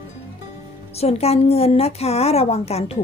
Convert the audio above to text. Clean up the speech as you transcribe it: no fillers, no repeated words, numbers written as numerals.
ส่วนการเงินนะคะระวังการถูก